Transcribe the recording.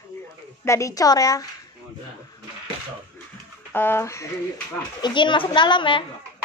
Udah dicor ya. Izin masuk dalam ya.